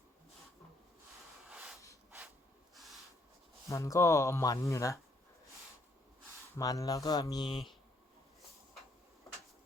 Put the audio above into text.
มันก็มันอยู่นะ มันแล้วก็มี